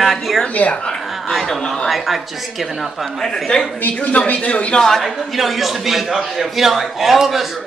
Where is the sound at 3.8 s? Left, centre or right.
Left.